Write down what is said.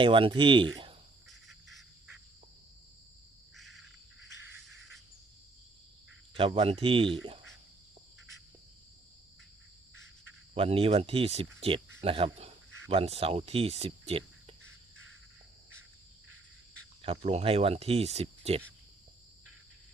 วันที่ ครับวันที่ วันนี้วันที่ 17 นะครับ วันเสาร์ที่ 17 ครับลงให้วันที่ 17